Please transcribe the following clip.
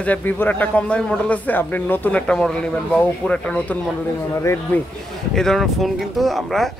যে ভিভোর একটা কম দামি মডেল আছে, আপনি নতুন একটা মডেল নেবেন, বা ওপোর একটা নতুন মডেল নেবেন, রেডমি, এই ধরনের ফোন কিন্তু আমরা।